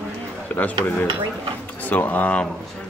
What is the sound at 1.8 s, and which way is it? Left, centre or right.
Speech, left.